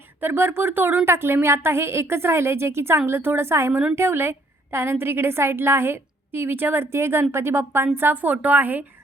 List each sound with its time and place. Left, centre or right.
0.2 s a woman's voice: right
3.7 s a woman's voice: centre
3.9 s a woman's voice: right